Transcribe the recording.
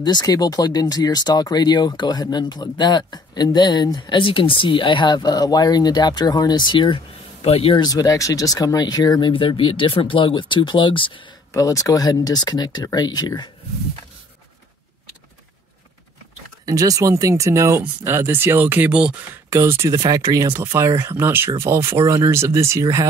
This cable plugged into your stock radio, go ahead and unplug that. And then, as you can see, I have a wiring adapter harness here, but yours would actually just come right here. Maybe there'd be a different plug with two plugs, but let's go ahead and disconnect it right here. And just one thing to note, this yellow cable goes to the factory amplifier. I'm not sure if all 4Runners of this year have.